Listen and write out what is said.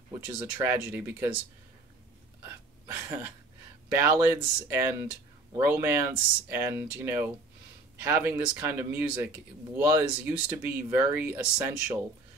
Which is a tragedy because ballads and romance and, you know, having this kind of music was used to be very essential.